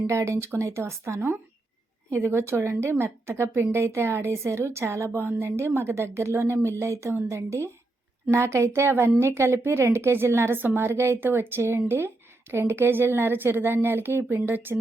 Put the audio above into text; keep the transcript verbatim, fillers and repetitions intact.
పిండి ఆడించుకుని అయితే వస్తాను. ఇదిగో చూడండి, మెత్తగా పిండి అయితే ఆడేశారు. చాలా బాగుందండి. మాకు దగ్గరలోనే మిల్లు అయితే ఉందండి. నాకైతే అవన్నీ కలిపి రెండు కేజీలన్నర సుమారుగా అయితే వచ్చేయండి. రెండు కేజీలన్నర చిరుధాన్యాలకి ఈ పిండి వచ్చింది.